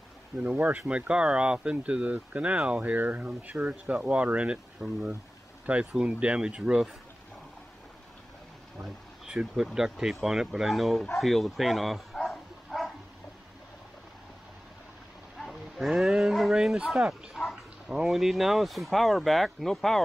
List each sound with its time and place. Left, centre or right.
0.4 s speech: right
8.7 s a sound: centre
9.8 s speech: centre
11.1 s bow-wow: centre
15.3 s a sound: centre
18.0 s speech: centre